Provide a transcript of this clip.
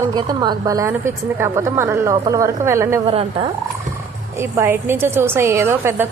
అయితే మాకు భలే అనిపించింది. కాకపోతే మనం లోపల వరకు వెళ్ళనివ్వరంట. ఈ బయట నుంచే చూసా ఏదో పెద్ద.